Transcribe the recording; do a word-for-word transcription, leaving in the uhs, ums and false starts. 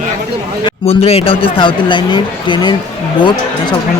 বন্ধুরা, এটা হচ্ছে সাউথের লাইনের ট্রেনের বোর্ড সব।